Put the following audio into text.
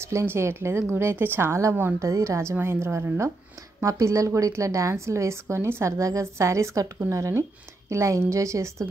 Explain చేయట్లేదు. గుడి అయితే చాలా బాగుంటుంది రాజమహేంద్రవరంలో. మా పిల్లలు కూడా ఇట్లా డ్యాన్సులు వేసుకొని సరదాగా శారీస్ కట్టుకున్నారని ఇలా ఎంజాయ్ చేస్తూ.